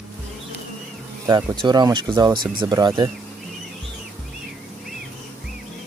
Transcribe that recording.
Так, оцю рамочку здалося б забрати.